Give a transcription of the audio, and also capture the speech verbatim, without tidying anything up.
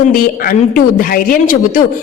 అంటూ ధైర్యం చెబుతూ.